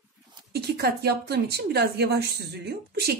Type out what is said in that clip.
İki kat yaptığım için biraz yavaş süzülüyor. Bu şekilde.